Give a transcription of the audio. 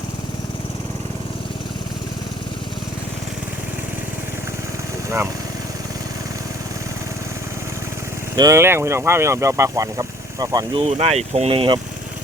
สูบน้ำ เดี๋ยวแรงพี่น้องพาพี่น้องไปเอาปลาขวัญครับปลาขวัญอยู่หน้าอีกทงหนึ่งครับ